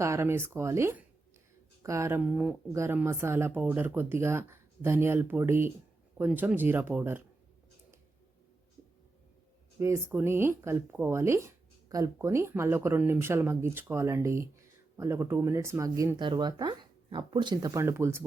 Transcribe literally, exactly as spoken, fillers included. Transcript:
కారం వేసుకోవాలి. కారము, గరం మసాలా పౌడర్ కొద్దిగా, ధనియాల పొడి, కొంచెం జీరా పౌడర్ వేసుకొని కలుపుకోవాలి. కలుపుకొని మళ్ళీ ఒక రెండు నిమిషాలు మగ్గించుకోవాలండి. మళ్ళీ ఒక టూ మినిట్స్ మగ్గిన తర్వాత అప్పుడు చింతపండు పులుసు.